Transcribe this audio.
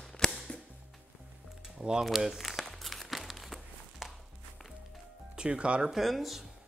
Along with two cotter pins.